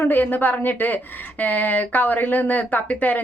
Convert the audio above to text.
എന്ന് പറഞ്ഞിട്ട് കവറിൽ നിന്ന് തപ്പിത്തെരഞ്ഞ്.